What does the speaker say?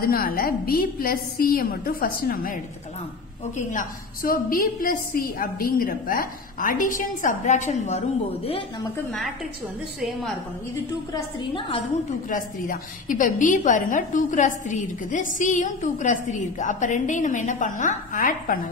அதனால B plus C மட்டும் first நம்ம எடுத்துக்கலாம். ஓகேங்களா? So B plus C அப்படிங்கிறப்ப அடிஷன் சப்ராக்ஷன் வரும்போது நமக்கு மேட்ரிக்ஸ் வந்து சேமா இருக்கணும். இது 2 கிராஸ் 3னா அதுவும் 2 கிராஸ் 3 தான். இப்ப பி பாருங்க, 2 கிராஸ் 3 இருக்குது, சியும் 2 கிராஸ் 3 இருக்கு. அப்ப ரெண்டையும் நம்ம என்ன பண்ணலாம்? ஆட் பண்ணலாம்.